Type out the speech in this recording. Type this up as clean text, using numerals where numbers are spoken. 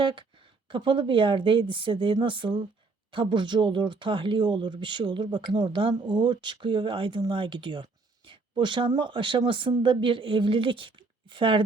Kapalı bir yerdeyse de nasıl taburcu olur, tahliye olur, bir şey olur. Bakın oradan o çıkıyor ve aydınlığa gidiyor. Boşanma aşamasında bir evlilik ferdi.